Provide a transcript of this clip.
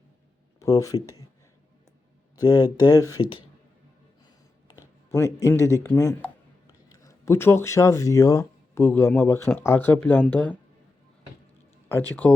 Profit. CD Fit. Bunu indirdik mi? Bu çok şarj yiyor bu uygulama. Bakın, arka planda açık.